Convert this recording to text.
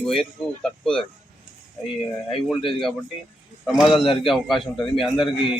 వైర్కు తట్టుకోదు అది. High voltage కాబట్టి ప్రమాదాలు జరిగే అవకాశం ఉంటుంది. మీ అందరికీ.